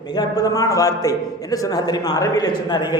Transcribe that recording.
மிக அற்புதமான வார்த்தை. என்ன சொன்னார் தெரியுமா? அரபியில சொன்னார், நீங்கள்.